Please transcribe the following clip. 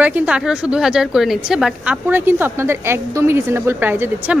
ওরা কিন্তু 1800 2000 করে নিচ্ছে, বাট আপুরা কিন্তু আপনাদের একদমই রিজনেবল প্রাইসে দিচ্ছে।